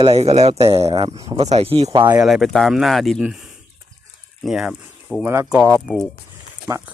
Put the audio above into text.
อะไรก็แล้วแต่ครับก็ใส่ขี้ควายอะไรไปตามหน้าดิน เนี่ยครับปลูกมะละกอปลูก มะ